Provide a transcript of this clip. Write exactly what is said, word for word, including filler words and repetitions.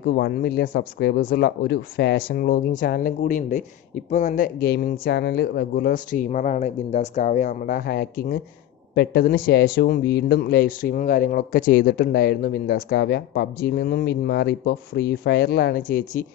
One million സബ്സ്ക്രൈബേഴ്സുള്ള ഒരു fashion vlogging ചാനലും കൂടിയുണ്ട്. ഇപ്പോൾ തന്റെ gaming channel regular സ്ട്രീമറാണ് bindaas Kavya. നമ്മുടെ ഹാക്കിങ് പെട്ടതിന് ശേഷവും വീണ്ടും ലൈവ് സ്ട്രീമും കാര്യങ്ങളൊക്കെ ചെയ്തിട്ടുണ്ടായിരുന്നു ബിന്ദാസ് കാവ്യ. പബ്ജിയിൽ നിന്നും പിന്മാറി ഇപ്പോൾ ഫ്രീ ഫയറിലാണ് ചേച്ചി.